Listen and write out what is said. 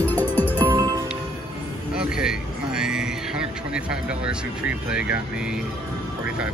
Okay, my $125 in free play got me 45.